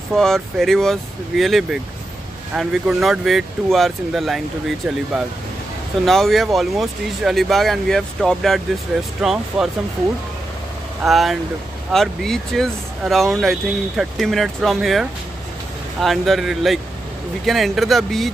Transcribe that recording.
For ferry was really big and we could not wait 2 hours in the line to reach Alibag. So now we have almost reached Alibag and we have stopped at this restaurant for some food, and our beach is around, I think, 30 minutes from here, and we can enter the beach.